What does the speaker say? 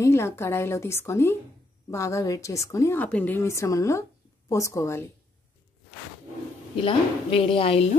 ఇలా కడాయిలో తీసుకొని బాగా వేడి చేసుకొని ఆ పిండి మిశ్రమంలో పోసుకోవాలి. ఇలా వేడి ఆయిల్ను.